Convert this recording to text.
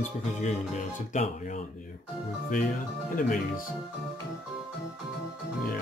It's because you're going to be able to die, aren't you? With the enemies. Yeah.